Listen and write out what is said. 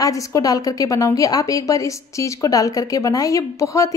आज इसको डाल करके बनाऊंगी। आप एक बार इस चीज़ को डाल करके बनाएं, ये बहुत ही